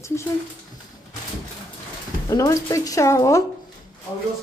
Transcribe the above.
A nice big shower.